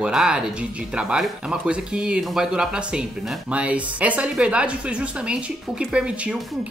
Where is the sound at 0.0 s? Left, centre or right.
Centre.